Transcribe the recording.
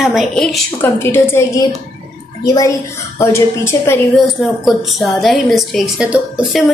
हमारी एक शू कंप्लीट हो जाएगी ये वाली, और जो पीछे पड़ी हुई है उसमें कुछ ज़्यादा ही मिस्टेक्स है तो उसे।